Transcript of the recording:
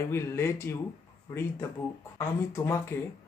I will let you read the book. আমি তোমাকে